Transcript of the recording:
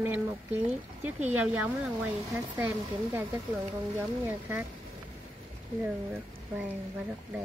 Em 1 kg. Trước khi giao giống là quay khách xem kiểm tra chất lượng con giống nha khách. Lươn rất vàng và rất đẹp.